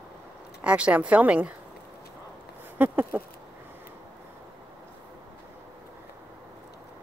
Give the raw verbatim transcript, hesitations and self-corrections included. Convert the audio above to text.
Actually, I'm filming.